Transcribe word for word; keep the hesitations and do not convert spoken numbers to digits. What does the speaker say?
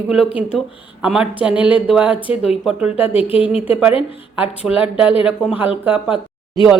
কিন্তু আমার চ্যানেলে দেওয়া আছে, দই পটলটা দেখেই নিতে পারেন। আর ছোলার ডাল এরকম হালকা পাতলা।